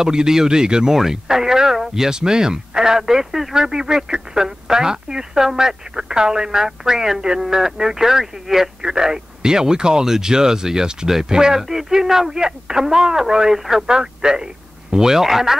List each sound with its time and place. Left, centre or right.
0.0 s speech: centre